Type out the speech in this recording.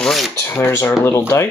Right, there's our little dice.